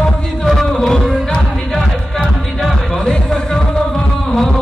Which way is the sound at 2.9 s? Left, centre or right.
Left.